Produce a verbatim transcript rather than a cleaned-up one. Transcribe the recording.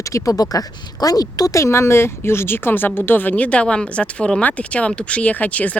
Po bokach. Kochani, tutaj mamy już dziką zabudowę. Nie dałam zatworomaty, chciałam tu przyjechać z